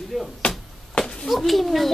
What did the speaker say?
Bu kimin?